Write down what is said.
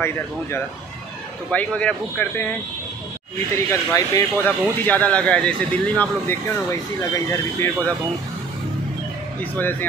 इधर बहुत ज़्यादा। तो बाइक वगैरह बुक करते हैं पूरी तरीके से भाई। पेड़ पौधा बहुत ही ज़्यादा लगा है, जैसे दिल्ली में आप लोग देखते हो ना वैसे ही लगा इधर भी पेड़ पौधा बहुत, इस वजह से।